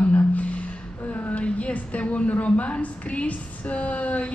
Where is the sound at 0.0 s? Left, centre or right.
Left.